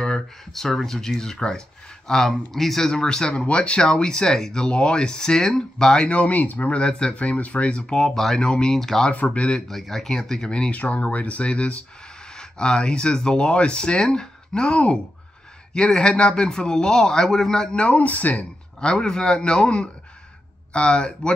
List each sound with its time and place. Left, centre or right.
0.0 s speech: centre
6.1 s speech: left
6.7 s speech: centre
7.8 s speech: centre
8.5 s speech: centre
8.7 s speech: centre
9.1 s speech: left
9.7 s speech: centre; by 11.8 s left
12.3 s speech: centre
17.7 s speech: left
18.8 s speech: centre